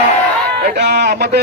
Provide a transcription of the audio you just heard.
এটা আমাদের।